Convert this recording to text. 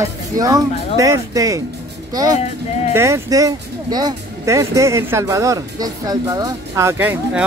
Desde El Salvador. De El Salvador. Ah, ok.